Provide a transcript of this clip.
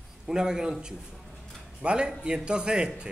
Una vez que lo enchufo, ¿vale? Y entonces este.